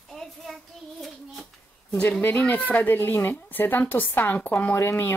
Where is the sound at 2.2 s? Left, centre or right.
Left.